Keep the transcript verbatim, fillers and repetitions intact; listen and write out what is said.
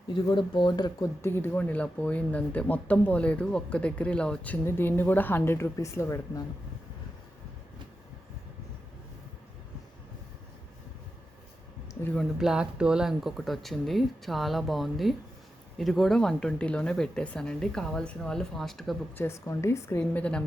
ఇది కూడా బోర్డర్ కొద్దిగా ఇదిగోండి ఇలా పోయింది అంతే, మొత్తం పోలేదు, ఒక్క దగ్గర ఇలా వచ్చింది. దీన్ని కూడా హండ్రెడ్ రూపీస్లో పెడుతున్నాను. ఇదిగోండి బ్లాక్ డోలా ఇంకొకటి వచ్చింది, చాలా బాగుంది. ఇది కూడా వన్ ట్వంటీలోనే పెట్టేశానండి. కావాల్సిన వాళ్ళు ఫాస్ట్గా బుక్ చేసుకోండి. స్క్రీన్ మీద నెంబర్.